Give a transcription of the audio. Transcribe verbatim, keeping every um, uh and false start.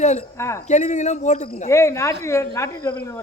ஆ. கெழுவிங்கெல்லாம் போட்டுக்குங்க. ஏய், நாட்டு நாட்டு டபுள்.